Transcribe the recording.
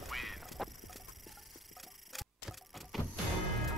(no speech)